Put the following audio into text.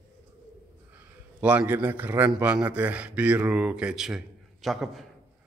Langitnya keren banget ya, biru kece, cakep.